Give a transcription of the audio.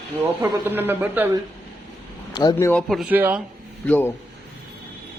Offer પર તમને મેં બતાવી. આજની ઓફર છે આ, જુઓ.